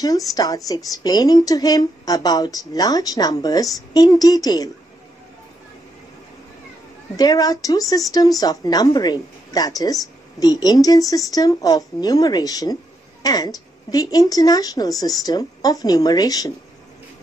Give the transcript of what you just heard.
Starts explaining to him about large numbers in detail. There are two systems of numbering, that is, the Indian system of numeration and the international system of numeration.